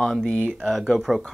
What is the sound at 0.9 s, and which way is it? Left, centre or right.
Speech, centre.